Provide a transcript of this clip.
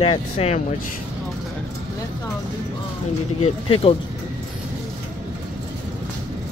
That sandwich. Okay. Let's do. We need to get pickled.